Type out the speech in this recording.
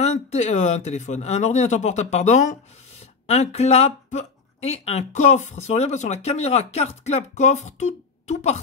Un téléphone, un ordinateur portable, pardon, un clap et un coffre. C'est bien parce que la caméra, carte, clap, coffre, tout.